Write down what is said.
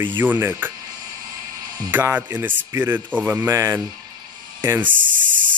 Eunuch, God in the spirit of a man, and.